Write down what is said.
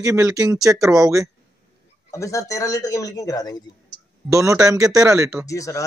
की milking check करवाओगे? अभी सर 13 लीटर की मिल्किंग करा देंगे जी। दोनों टाइम के 13 लीटर? जी सर।